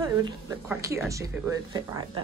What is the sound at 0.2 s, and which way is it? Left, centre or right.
Speech, centre.